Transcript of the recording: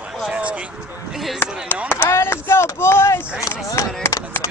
Jet ski. All right, let's go, boys.